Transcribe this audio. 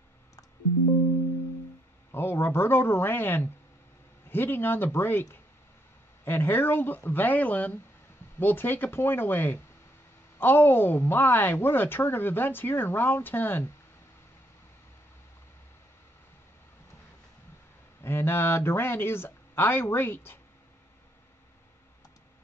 Oh, Roberto Duran hitting on the break. And Harold Valen will take a point away. Oh my, what a turn of events here in round 10. And Duran is irate.